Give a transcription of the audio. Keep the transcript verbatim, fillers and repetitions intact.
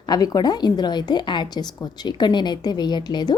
అవి కూడా ఇందులో అయితే యాడ్ చేసుకోవచ్చు. ఇక్కడ నేనైతే వేయట్లేదు.